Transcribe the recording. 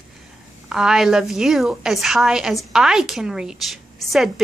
"I love you as high as I can reach," said